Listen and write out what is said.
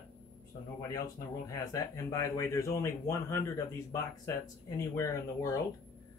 So nobody else in the world has that. And by the way, there's only 100 of these box sets anywhere in the world.